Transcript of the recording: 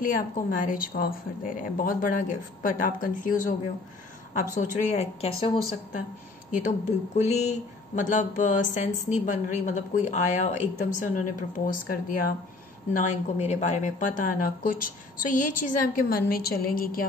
आपको मैरिज का ऑफर दे रहे हैं, बहुत बड़ा गिफ्ट, बट आप कंफ्यूज हो गए हो, आप सोच रहे हो कैसे हो सकता है, ये तो बिल्कुल ही मतलब सेंस नहीं बन रही, मतलब कोई आया एकदम से उन्होंने प्रपोज कर दिया, ना इनको मेरे बारे में पता ना कुछ। सो ये चीज़ें आपके मन में चलेंगी कि।